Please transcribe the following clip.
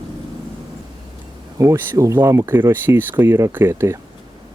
Ось уламки російської ракети.